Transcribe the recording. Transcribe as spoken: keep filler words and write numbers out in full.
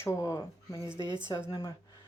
Мені здається, з ними.